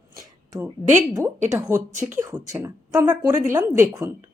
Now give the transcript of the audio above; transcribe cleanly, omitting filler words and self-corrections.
তো দেখব এটা হচ্ছে কি হচ্ছে না। তো আমরা করে দিলাম, দেখুন।